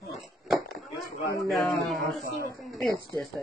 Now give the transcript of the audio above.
No. It's just a